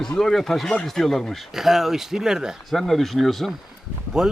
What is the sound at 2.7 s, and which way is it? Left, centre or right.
Speech, centre.